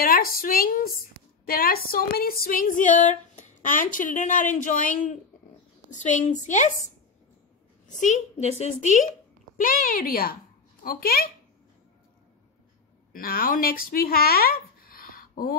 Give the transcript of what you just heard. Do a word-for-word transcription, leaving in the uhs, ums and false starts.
There are swings. There are so many swings here and children are enjoying swings. Yes. See, this is the play area. Okay. Now next we have, oh,